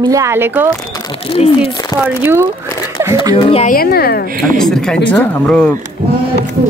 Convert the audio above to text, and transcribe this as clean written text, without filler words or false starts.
हामीले हालेको। This is for you. यहाँ न। यसरी खाइन्छ हाम्रो।